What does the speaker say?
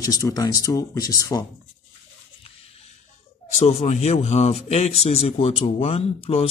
Which is 2 times 2, which is 4. So from here we have x is equal to 1 plus